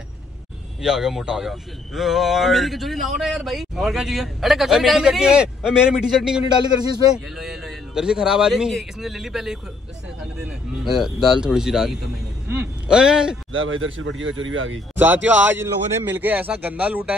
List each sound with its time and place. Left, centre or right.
0.8 s a man's voice: centre
11.0 s a man's voice: centre
13.5 s speech: right
15.0 s a man's voice: centre